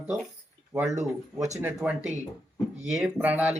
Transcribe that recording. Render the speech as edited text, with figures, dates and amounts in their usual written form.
వాళ్ళు వచ్చినటువంటి ఏ ప్రణాళిక.